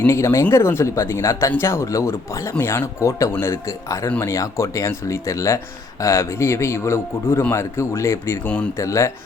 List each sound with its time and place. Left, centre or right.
0.1 s speech: left